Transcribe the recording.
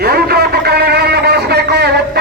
ಯಂತ್ರೋಪಕರಣಗಳನ್ನು ಬಳಸಬೇಕು.